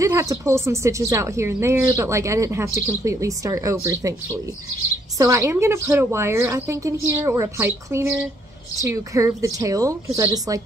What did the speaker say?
Did have to pull some stitches out here and there, but like I didn't have to completely start over, thankfully. So I am gonna put a wire, I think, in here, or a pipe cleaner to curve the tail, because I just like